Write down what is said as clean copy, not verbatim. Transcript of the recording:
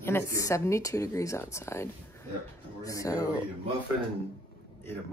And it's 72 degrees outside. Yep. We're gonna go eat a muffin and eat a